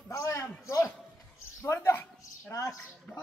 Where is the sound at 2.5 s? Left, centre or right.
Left.